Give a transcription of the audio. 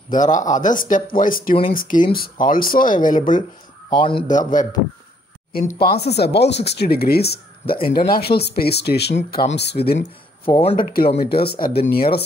There are other stepwise tuning schemes also available on the web. In passes above 60 degrees, the International Space Station comes within 400 kilometers at the nearest.